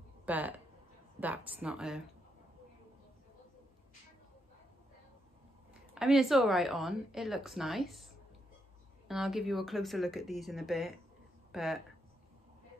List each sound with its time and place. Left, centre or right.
0.2 s speech: centre
5.9 s speech: centre